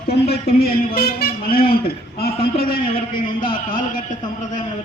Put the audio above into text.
99 అని 100 100 మనమే ఉంటుంది. ఆ సంప్రదాయం ఎవరికైనా ఉందా? ఆ కాలు కట్టే సంప్రదాయం?